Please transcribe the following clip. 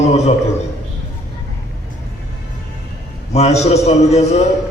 जातो मी. माळशिरस तालुक्याचं.